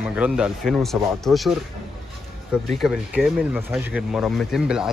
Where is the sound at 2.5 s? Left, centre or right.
Centre.